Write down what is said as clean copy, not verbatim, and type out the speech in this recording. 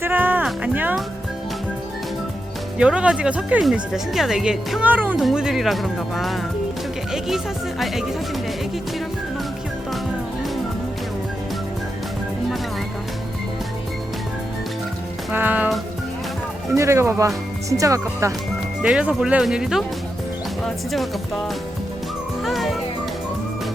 얘들아, 안녕. 여러 가지가 섞여 있네. 진짜 신기하다. 이게 평화로운 동물들이라 그런가 봐. 저기 애기 사슴, 아니 애기 사슴이래. 애기 giraffe 너무 귀엽다. 어머, 너무 귀여워. 엄마랑 아가. Wow. 은율이가 봐봐. 진짜 가깝다. 내려서 볼래, 은율이도? 와, 진짜 가깝다. Hi.